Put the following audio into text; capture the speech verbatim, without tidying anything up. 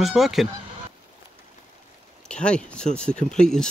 Is working. Okay, so that's the complete